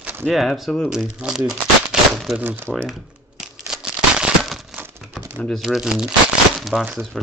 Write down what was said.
Yeah, absolutely. I'll do a couple Prizms for you. I'm just ripping boxes for